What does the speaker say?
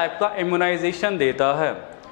Type का immunisation देता है।